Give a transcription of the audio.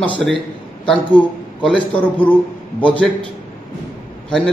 ମାସରେ ତାଙ୍କୁ କଲେଜ ତରଫରୁ ବଜେଟ୍। ଫାଇନାଲ।